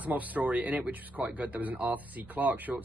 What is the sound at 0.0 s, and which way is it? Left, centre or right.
Speech, right.